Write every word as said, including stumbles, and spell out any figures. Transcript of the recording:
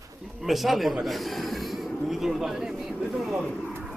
Me sale. Por la cara. Necesito los dados. Madre mía. Necesito los dados.